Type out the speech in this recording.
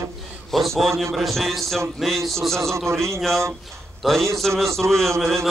Господнім пришестям днесь усе сотворіння таїнственними струями.